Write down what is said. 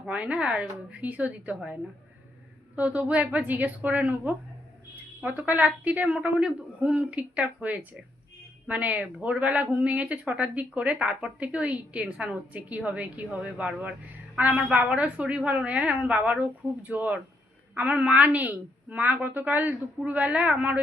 হয় না, আর ফিসও দিতে হয় না। তো তবু একবার জিজ্ঞেস করে নেবো। গতকাল রাত্রিরে মোটামুটি ঘুম ঠিকঠাক হয়েছে, মানে ভোরবেলা ঘুম ভেঙেছে 6টার দিক করে, তারপর থেকে ওই টেনশান হচ্ছে কী হবে কী হবে বারবার। আর আমার বাবারও শরীর ভালো নেই, আমার বাবারও খুব জ্বর। আমার মা নেই, মা গতকাল দুপুরবেলা আমার।